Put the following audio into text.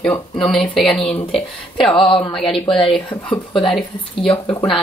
Non me ne frega niente, però magari può dare fastidio a qualcun altro.